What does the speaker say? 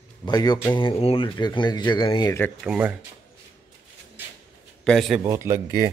भाइयों कहीं उंगली टेकने की जगह नहीं है ट्रैक्टर में, पैसे बहुत लग गए।